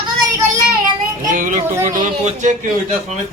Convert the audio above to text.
এগুলো টোপে টোপে পড়ছে, কেউ এটা সমেত।